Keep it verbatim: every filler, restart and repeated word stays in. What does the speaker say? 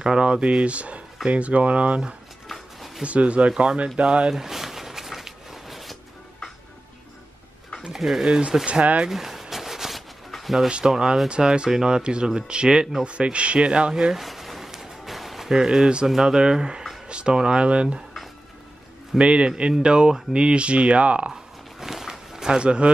Got all these things going on. This is a garment dyed. Here is the tag. Another Stone Island tag, so you know that these are legit, no fake shit out here. Here is another Stone Island, made in Indonesia. Has a hood.